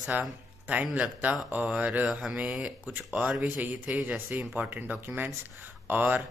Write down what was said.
सा टाइम लगता और हमें कुछ और भी चाहिए थे जैसे इम्पोर्टेंट डॉक्यूमेंट्स और।